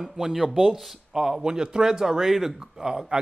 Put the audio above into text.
When your bolts, when your threads are ready to, I